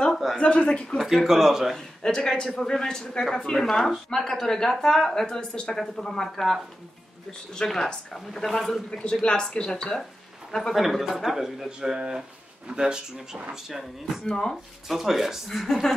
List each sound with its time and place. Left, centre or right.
0.1 s a sound: centre
0.4 s speech: centre
0.9 s speech: centre
1.7 s speech: centre
8.9 s speech: centre
10.7 s speech: centre
14.2 s speech: centre
14.9 s speech: centre